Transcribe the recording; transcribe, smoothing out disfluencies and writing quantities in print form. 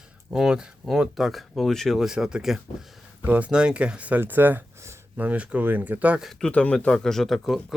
От так вийшло таке класненьке сальце на мішковинки. Так, тут ми також отако.